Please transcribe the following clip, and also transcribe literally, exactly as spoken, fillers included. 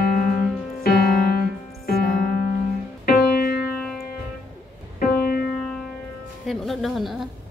Son, son. Thêm một nốt đô nữa.